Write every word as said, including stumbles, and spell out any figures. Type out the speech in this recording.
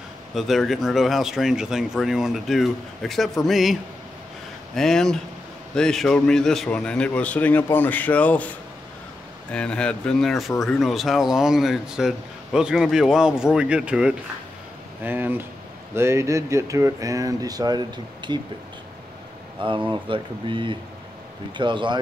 that they were getting rid of. How strange a thing for anyone to do, except for me. And they showed me this one, and it was sitting up on a shelf and had been there for who knows how long. And they said, well, it's gonna be a while before we get to it. And they did get to it and decided to keep it. I don't know if that could be because I